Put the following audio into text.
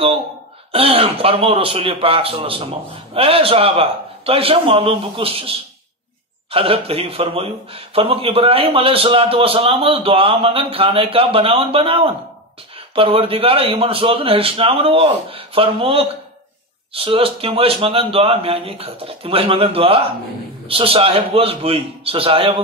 گوٚو، فرمو رسول پاک صلی اللہ علیہ وسلم، اے صحابہ، تۄہہِ چھا معلوم بہٕ کُس چھُس؟ حضرت تُہی فرمٲیِو۔ فرموکھ، ابراہیم علیہ الصلوۃ والسلام ٲس دعا منگان خانہ کعبہ بناوان بناوان، پروردگارا یِمن سوزُن ہیٚچھناون وول۔ فرموکھ، تِم ٲسۍ منگان دعا میانے خٲطرٕ، تِم ٲسۍ منگان دعا، سُہ صاحب گوس بٕے، سُہ صاحب۔